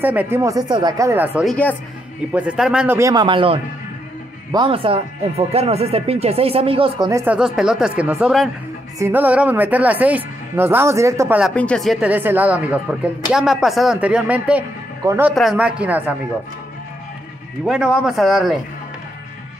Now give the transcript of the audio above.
Metimos estas de acá de las orillas y pues está armando bien mamalón. Vamos a enfocarnos este pinche 6, amigos, con estas dos pelotas que nos sobran. Si no logramos meter las 6, nos vamos directo para la pinche 7 de ese lado, amigos, porque ya me ha pasado anteriormente con otras máquinas, amigos. Y bueno, vamos a darle.